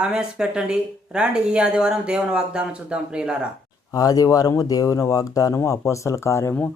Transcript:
Comments పెట్టండి. రండి, ఈ ఆదివారం దేవుని వాగ్దానం చూద్దాం ప్రియులారా. ఆదివారము దేవుని వాగ్దానము అపోస్తల కార్యము.